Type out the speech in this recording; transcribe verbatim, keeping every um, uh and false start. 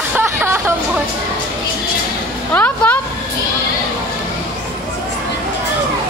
Up, up!